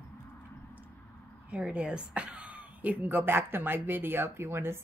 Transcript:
Here it is. You can go back to my video if you want to